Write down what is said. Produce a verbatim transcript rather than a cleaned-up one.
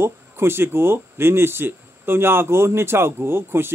ကိုး ရှစ်ကိုး လေးနှစ်ရှစ် သုညကိုး နှစ်ခြောက်ကိုး ခုနစ်ရှစ်။